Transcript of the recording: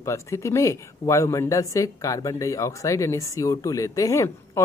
उपस्थिति में वायुमंडल से कार्बन डाइऑक्साइड यानी CO2 लेते हैं।